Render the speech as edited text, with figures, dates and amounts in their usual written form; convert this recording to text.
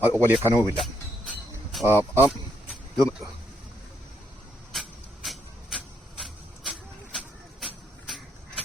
വലിയ കനവുമില്ല. ഇത്.